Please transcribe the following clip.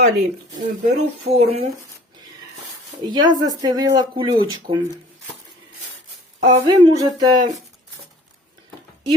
Далі беру форму, я застелила кульочком. А ви можете і